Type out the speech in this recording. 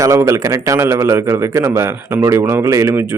அளவுகள் கரெக்டான லெவலில் இருக்கிறதுக்கு நம்மளுடைய உணவுகளை எலுமிச்சை.